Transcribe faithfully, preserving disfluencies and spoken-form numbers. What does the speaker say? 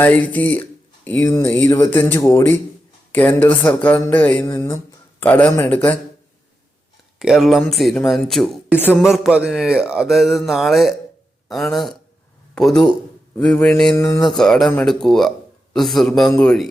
ആയിരത്തി ഇരുപത്തഞ്ച് കോടി കേന്ദ്ര സർക്കാരിന്റെ കയ്യിൽ നിന്നും കടമെടുക്കാൻ കേരളം തീരുമാനിച്ചു. ഡിസംബർ പതിനേഴ്, അതായത് നാളെ ആണ് പൊതു വിപണിയിൽ നിന്ന് കടമെടുക്കുക റിസർവ് ബാങ്ക് വഴി.